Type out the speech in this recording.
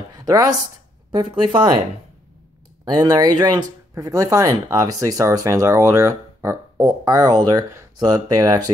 The rest, perfectly fine. In their age range, perfectly fine. Obviously, Star Wars fans are older, so that they'd actually